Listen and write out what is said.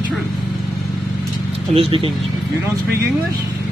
Truth. I don't speak English. You don't speak English?